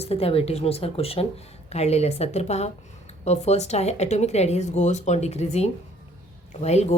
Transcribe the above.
असतं, त्या वेटेजनुसार क्वेश्चन काढलेले असतात. तर पहा, फर्स्ट आहे, atomic radius goes on decreasing while go.